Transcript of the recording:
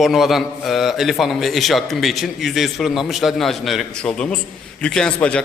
Bornova'dan Elif Hanım ve eşi Akgün Bey için %100 fırınlanmış ladin ağacından üretmiş olduğumuz lükens bacak.